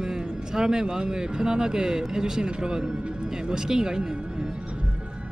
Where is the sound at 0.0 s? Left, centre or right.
Centre.